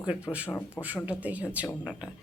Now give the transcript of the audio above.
বুকের পোর্শনটাতেই হচ্ছে ওড়নাটা।